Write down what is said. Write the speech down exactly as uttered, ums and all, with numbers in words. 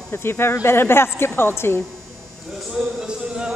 If you've ever been in a basketball team.